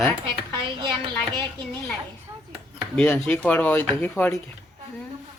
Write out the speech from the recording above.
હે? ખાઈ ગયા એમ લાગે કે નહીં લાગે? બીજાને શીખવાડવા હોય તો શીખવાડી કે. હમ.